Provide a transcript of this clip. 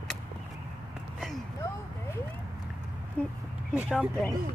No, He's jumping.